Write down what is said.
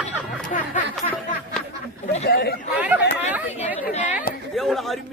எவ்வளவு அருமையா.